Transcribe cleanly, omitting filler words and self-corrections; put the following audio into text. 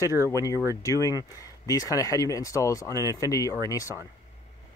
When you were doing these kind of head unit installs on an Infiniti or a Nissan.